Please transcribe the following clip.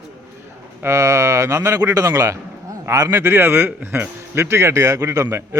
நந்தனை கூட்டிகிட்டு வந்தவங்களா? யாருன்னே தெரியாது, லிஃப்ட்டு கேட்டுக்க கூட்டிகிட்டு வந்தேன்.